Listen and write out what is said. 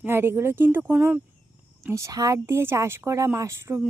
আর এগুলো কিন্তু কোনো সার দিয়ে চাষ করা মাশরুম।